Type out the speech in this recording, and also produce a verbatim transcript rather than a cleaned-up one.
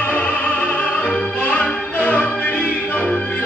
Cuando querido.